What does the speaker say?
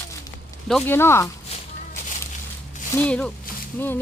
ดกอยู่เนาะ นี่ลูก นี่